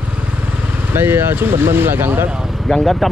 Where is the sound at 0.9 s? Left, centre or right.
Right.